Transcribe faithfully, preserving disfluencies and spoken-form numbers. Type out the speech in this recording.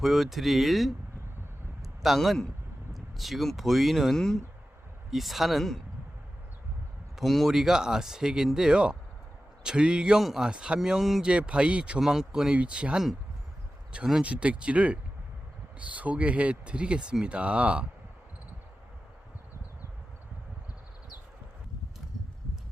보여드릴 땅은 지금 보이는 이 산은 봉우리가 아, 세 개인데요. 절경 아, 삼형제 바위 조망권에 위치한 전원주택지를 소개해 드리겠습니다.